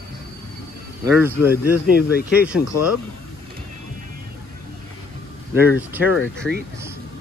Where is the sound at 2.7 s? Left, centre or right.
Left.